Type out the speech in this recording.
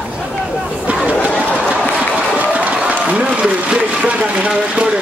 Number 6, back on the quarter.